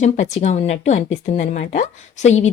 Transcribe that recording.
పచ్చిగా ఉన్నట్టు అనిపిస్తుంది అనమాట. సో ఈ